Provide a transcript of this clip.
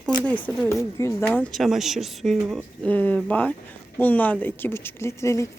Burada ise böyle Güldan çamaşır suyu var. Bunlar da 2,5 litrelik.